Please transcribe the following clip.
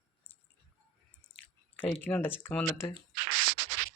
കഴിക്കുന്നുണ്ടോ ചിക്കൻ വന്നിട്ട്?